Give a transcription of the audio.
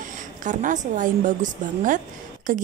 Karena selain bagus banget,